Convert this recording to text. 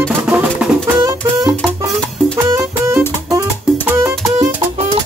(no speech)